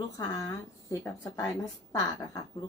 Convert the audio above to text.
ลูกค้าสีแบบสไตล์มัสตาร์ดอะค่ะคุณลูก